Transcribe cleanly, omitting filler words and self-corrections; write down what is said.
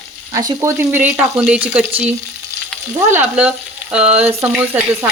अशी कोथिंबीरही टाकून द्यायची कच्ची. झालं आपलं समोसाचं.